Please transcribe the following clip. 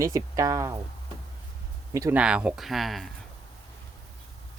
นี่19 มิถุนา65